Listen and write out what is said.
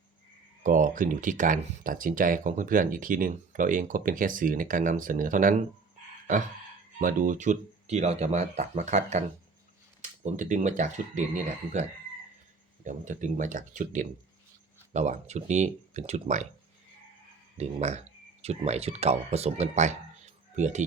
ก็ขึ้นอยู่ที่การตัดสินใจของเพื่อนๆอีกทีนึง เราเองก็เป็นแค่สื่อในการนำเสนอเท่านั้น อ่ะมาดูชุดที่เราจะมาตัดมาคัดกัน ผมจะดึงมาจากชุดเด่นนี่แหละเพื่อนๆ เดี๋ยวผมจะดึงมาจากชุดเด่น ระหว่างชุดนี้เป็นชุดใหม่ ดึงมาชุดใหม่ชุดเก่าผสมกันไป เพื่อที่